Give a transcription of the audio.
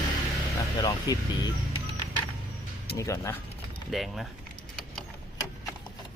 นะจะลองคีบสี นี่ก่อนนะ แดงนะ